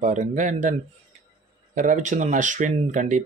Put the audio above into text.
பாருங்கள். And then Ravichandran Ashwin கண்டிப்பாக.